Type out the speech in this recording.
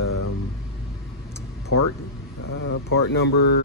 Part number.